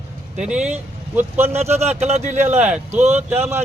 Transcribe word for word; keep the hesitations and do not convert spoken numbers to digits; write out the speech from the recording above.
त्यांनी उत्पन्नाचा दाखला दिलेला आहे, तो त्या.